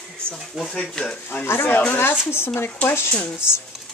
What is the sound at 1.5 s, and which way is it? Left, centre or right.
Speech, left.